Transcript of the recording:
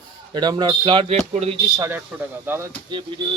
এটা আমরা flat rate করে দিচ্ছি 850 টাকা। দাদা যে ভিডিও।